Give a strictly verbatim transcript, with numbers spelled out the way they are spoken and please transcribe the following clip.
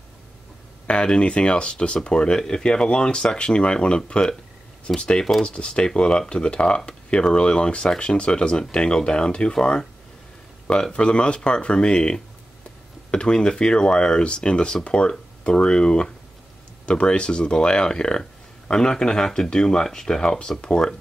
add anything else to support it. If you have a long section, you might want to put some staples to staple it up to the top if you have a really long section so it doesn't dangle down too far. But for the most part for me, between the feeder wires and the support through the braces of the layout here, I'm not gonna have to do much to help support.